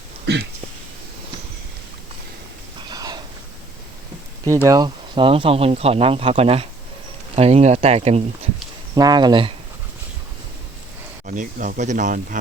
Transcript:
พี่เดี๋ยวเราทั้งสองคนขอนั่งพักก่อนนะ ตอนนี้เหงื่อแตกเต็มหน้ากันเลย ตอนนี้เราก็จะนอนพัก